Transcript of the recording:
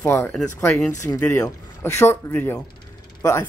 Far, and it's quite an interesting video, a short video, but I